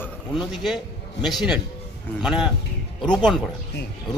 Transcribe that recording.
অন্যদিকে মেশিনারি মানে রোপণ করা।